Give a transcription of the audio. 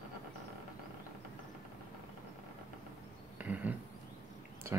Mm-hmm.